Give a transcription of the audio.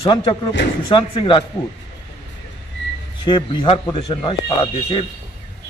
সুশান্ত সিং রাজপুত সে বিহার প্রদেশের নয়, সারা দেশের।